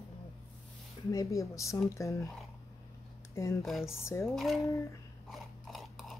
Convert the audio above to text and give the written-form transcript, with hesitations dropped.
Maybe it was something in the silver.